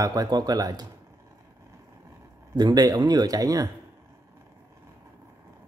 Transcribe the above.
Quay qua quay lại, đừng để ống nhựa cháy nha.